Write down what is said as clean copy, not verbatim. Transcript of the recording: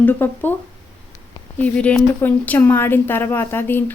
పప్పు ఇవి రెండు కొంచెం మాడిన తర్వాత దీంట్లో.